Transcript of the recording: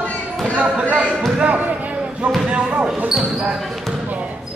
Put it up, put it up, put it up. Joe down low. Put it up, Sebastian.